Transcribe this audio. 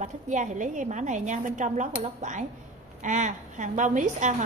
Thích da thì lấy cái mã này nha, bên trong lót là lót vải. À, hàng bao mix.